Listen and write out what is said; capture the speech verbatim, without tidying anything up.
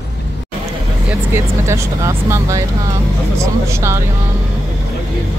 Jetzt geht's mit der Straßenbahn weiter zum Stadion.